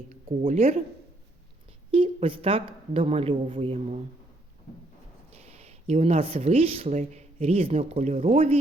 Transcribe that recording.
Колір і ось так домальовуємо. І у нас вийшли різнокольорові.